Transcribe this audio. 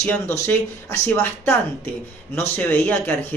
Hace bastante no se veía que Argentina